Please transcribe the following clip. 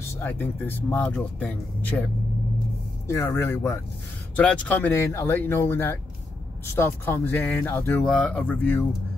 I think this module thing, chip, you know, really worked. So that's coming in. I'll let you know when that stuff comes in. I'll do a review.